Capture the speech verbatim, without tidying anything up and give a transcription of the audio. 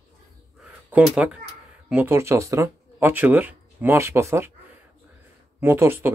Kontak motor çalıştıran açılır, marş basar, motor stop.